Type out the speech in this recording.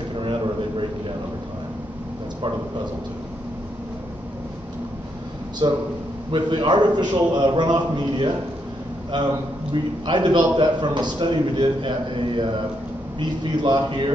Around, or are they breaking down over time? That's part of the puzzle too. So with the artificial runoff media, I developed that from a study we did at a beef feedlot here.